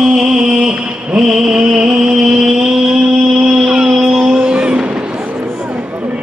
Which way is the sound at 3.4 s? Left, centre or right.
Centre.